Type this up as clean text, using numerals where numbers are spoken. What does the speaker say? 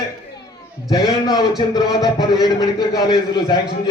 జగనన్న వచ్చిన తర్వాత 17 మెడికల్ కాలేజీలు శాంక్షన్.